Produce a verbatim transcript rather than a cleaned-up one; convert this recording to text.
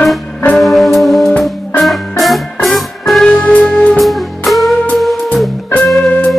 (no speech)